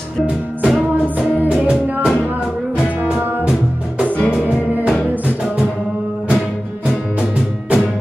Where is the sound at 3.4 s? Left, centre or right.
Centre.